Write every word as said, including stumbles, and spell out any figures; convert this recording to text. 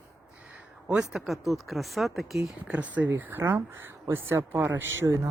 Ось така тут краса, такий красивий храм. Ось ця пара щойно.